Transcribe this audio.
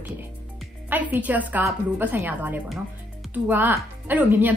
ဖြစ်တယ်။အဲ့ features ကဘယ်လိုပိုက်ဆံရသွားလဲပေါ့နော်။သူကအဲ့လိုမြန်မြန်